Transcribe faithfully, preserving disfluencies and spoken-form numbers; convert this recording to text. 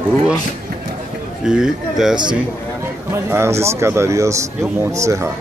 Grua e descem as escadarias do Monte Serrat.